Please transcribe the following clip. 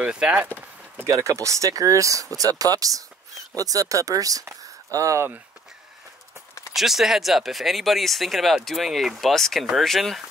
With that, we've got a couple stickers. What's up, pups? What's up, puppers? Just a heads up, if anybody's thinking about doing a bus conversion,